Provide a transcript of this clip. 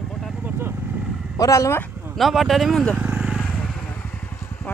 ओह्रालोमा नबटारे पनि हुन्छ।